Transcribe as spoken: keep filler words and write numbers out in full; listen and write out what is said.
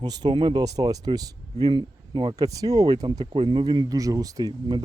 Густого меду осталось. Тобто він, ну, акаціовий там такий, ну, він дуже густий. Меда.